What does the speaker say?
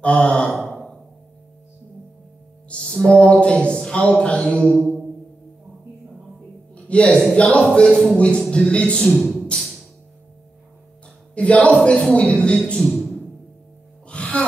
Small things, how can you? Yes, if you are not faithful with the little, if you are not faithful with the little, how?